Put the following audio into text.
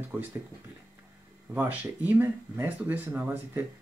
Koji ste kupili. Vaše ime, mesto gde se nalazite.